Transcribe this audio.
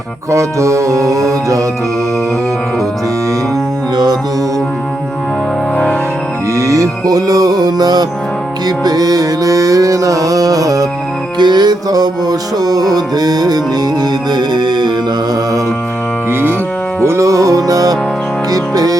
ক্ষত যত ক্ষতি যত। কি হলো না কি পেলে না, কে তব শোধে নিদে না। কি হলো না কি।